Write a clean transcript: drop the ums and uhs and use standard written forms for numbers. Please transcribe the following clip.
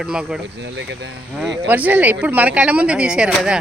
మాకు కూడా ఒరిజినలే కదా. ఒరిజినల్ ఇప్పుడు మన కళ్ళ ముందే తీశారు కదా.